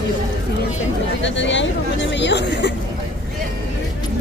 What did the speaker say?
Quítate de ahí para ponerme yo.